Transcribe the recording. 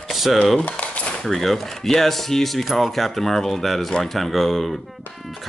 So here we go. Yes, he used to be called Captain Marvel. That is a long time ago.